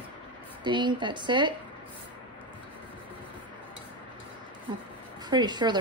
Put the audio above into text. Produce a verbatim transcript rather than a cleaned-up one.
I think that's it. I'm pretty sure